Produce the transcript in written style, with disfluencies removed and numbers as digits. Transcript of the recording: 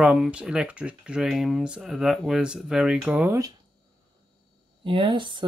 Prompt Electric Dreamz, that was very good. Yes,